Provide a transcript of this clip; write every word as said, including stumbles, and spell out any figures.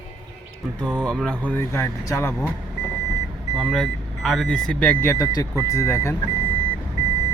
তো আমরা এখন এই গাড়িটি চালাবো। তো আমরা আর দিচ্ছি, ব্যাক গিয়ারটা চেক করতেছি, দেখেন।